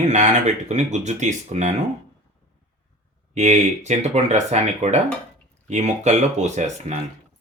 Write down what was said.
నానబెట్టుకుని గుజ్జు తీసుకున్నాను. ఈ చింతపండు రసాన్ని కూడా ఈ ముక్కల్లో పోసేస్తున్నాను.